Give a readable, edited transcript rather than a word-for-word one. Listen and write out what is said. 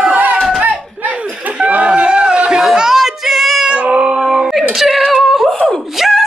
Ah, Jill! Jill! Yes!